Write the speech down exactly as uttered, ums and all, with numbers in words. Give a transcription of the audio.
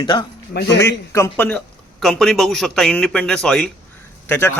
म्हणजे तुम्ही company company बघू शकता, इंडिपेंडन्स ऑइल. त्याच्या.